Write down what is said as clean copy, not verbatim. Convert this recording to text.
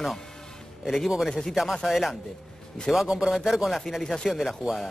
No. El equipo necesita más adelante y se va a comprometer con la finalización de la jugada.